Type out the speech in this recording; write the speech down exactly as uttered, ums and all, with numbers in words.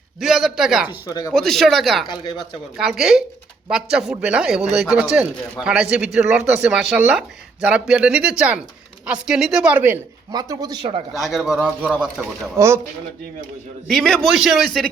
দুই হাজার টাকা, পঁচিশশো টাকা। পঁচিশশো টাকা। কালকে বাচ্চা করবো। কালকেই বাচ্চা ফুটবে না? এবং দেখতে পাচ্ছেন ফাটাইছে, ভিতরে লড়তেছে মার্শাল্লাহ। যারা পেয়ারটা নিতে চান আজকে নিতে পারবেন মাত্র পঁচিশশো টাকা। আগের বার জোড়া বাচ্চা করছে আবার। ও এগুলো ডিমে বসে রয়েছে। ডিমে বসে রয়েছে।